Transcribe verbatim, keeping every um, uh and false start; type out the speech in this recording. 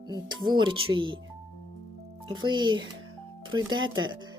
творчої. Ви пройдете.